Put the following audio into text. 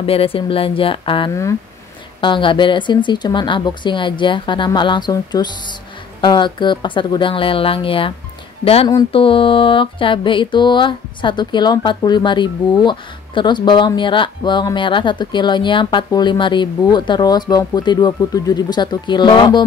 Beresin belanjaan, nggak beresin sih, cuman unboxing aja karena mak langsung cus ke pasar gudang lelang ya. Dan untuk cabai itu 1 kilo 45.000, terus bawang merah 1 kilonya 45.000, terus bawang putih 27.000 1 kilo, bawang